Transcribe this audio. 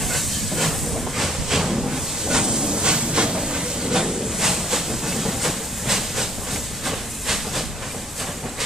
(no speech)